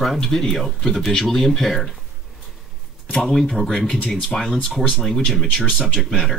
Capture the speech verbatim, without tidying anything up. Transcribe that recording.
Video for the visually impaired. The following program contains violence, coarse language, and mature subject matter.